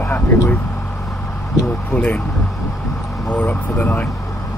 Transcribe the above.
Happy with. We'll pull in, moor up for the night.